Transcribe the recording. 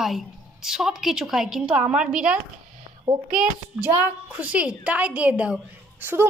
সব কিছু খায়, কিন্তু আমার বিড়াল ওকে যা খুশি তাই দিয়ে দাও, শুধু।